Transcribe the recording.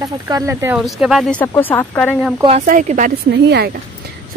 फटाफट कर लेते हैं और उसके बाद इस सबको साफ करेंगे। हमको आशा है कि बारिश नहीं आएगा।